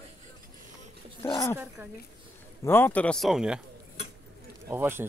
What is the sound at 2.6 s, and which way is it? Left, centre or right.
Speech, centre.